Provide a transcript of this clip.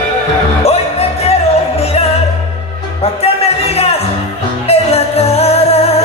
Hoy te quiero mirar, pa' que me digas en la cara.